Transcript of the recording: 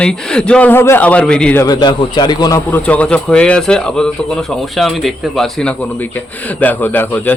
জল হবে আবার বেরিয়ে যাবে। দেখো চারিকোনা পুরো চকাচক হয়ে গেছে, আপাতত কোনো সমস্যা আমি দেখতে পাচ্ছি না কোনো দিকে। দেখো দেখো।